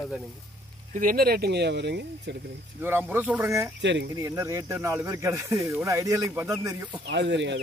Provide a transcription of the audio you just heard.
இது என்ன ரேட்டுங்க ஐயா வருங்க? சரி, இது ஒரு 50 ரூபா சொல்றேங்க. சரிங்க. இது என்ன ரேட்டு 4 பேர் கிடையாது, ஒன்றும் ஐடியா இல்லைங்க, பார்த்தா தெரியும். அது சரிங்க.